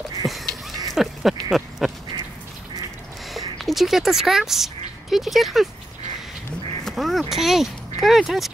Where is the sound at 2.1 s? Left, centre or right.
Right.